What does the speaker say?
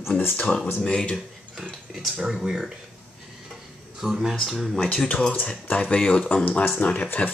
When this toilet was made, but it's very weird. Loadmaster, my two toilets that I videoed last night have